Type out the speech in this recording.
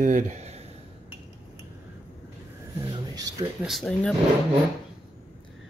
Good. Let me straighten this thing up.